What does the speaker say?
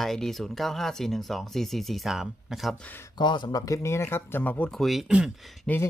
ID 0954124443 นะครับ ก็สำหรับคลิปนี้นะครับจะมาพูดคุย นิด